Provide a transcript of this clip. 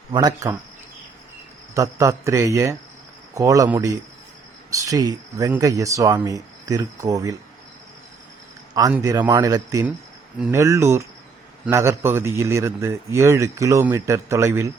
வணக்கம். தத்தாத்ரேய கோலமுடி ஸ்ரீ வெங்கைய சுவாமி திருக்கோவில் ஆந்திர மாநிலத்தின் நெல்லூர் நகர்ப்பகுதியில் இருந்து 7 கிலோமீட்டர் தொலைவில்.